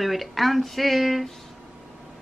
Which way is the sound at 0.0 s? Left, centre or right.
Centre.